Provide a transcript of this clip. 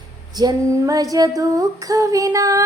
ಜನ್ಮಜ ದುಃಖ.